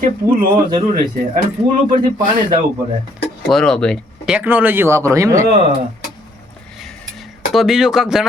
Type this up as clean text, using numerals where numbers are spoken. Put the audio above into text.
પુલ હોવો જરૂરી છે અને પુલ ઉપરથી પાણી જવું પડે. બરોબર, ટેકનોલોજી વાપરો એમ ને? હા. તો બીજું કાંક જણાવો.